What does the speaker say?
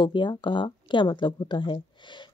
Phobia का क्या मतलब होता है?